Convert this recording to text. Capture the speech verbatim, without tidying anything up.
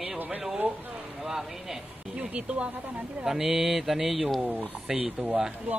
นี้ผมไม่รู้ว่างี้เนี่ย อยู่กี่ตัวคะตอนนั้นที่ ตอนนี้ตอนนี้อยู่สี่ตัว รวม